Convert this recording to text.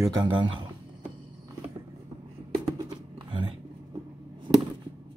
就刚刚好。